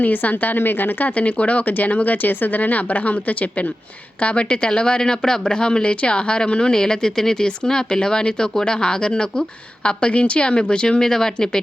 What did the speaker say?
నీ సంతానమే గనుక అతన్ని కూడా ఒక జనముగా చేసేదనని అబ్రహాముతో చెప్పెను. కాబట్టి తెల్లవారినప్పుడు అబ్రహాము లేచి ఆహారమును నీళ్ళతిత్తిని తీసుకుని ఆ పిల్లవానితో కూడా హాగరునకు అప్పగించి ఆమె భుజం మీద వాటిని.